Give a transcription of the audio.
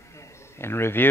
In review.